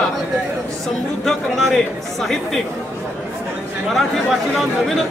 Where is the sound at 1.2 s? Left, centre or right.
Centre.